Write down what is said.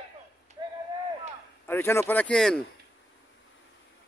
Arellano para quién.